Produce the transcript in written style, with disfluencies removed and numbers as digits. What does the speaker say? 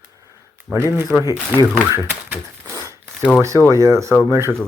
Малини трохи і груші. Тут. З цього всього я саме менше тут.